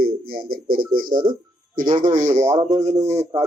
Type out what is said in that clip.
మీ అందరికి కూడా చేశారు. ఇదేదో ఈ వారం రోజులు.